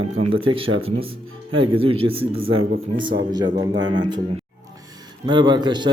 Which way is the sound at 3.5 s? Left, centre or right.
Centre.